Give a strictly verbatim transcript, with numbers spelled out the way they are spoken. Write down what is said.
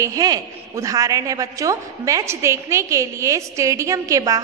हैं। उदाहरण है बच्चों, मैच देखने के लिए स्टेडियम के बाहर।